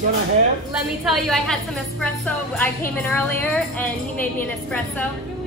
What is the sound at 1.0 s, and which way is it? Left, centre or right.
Speech, centre.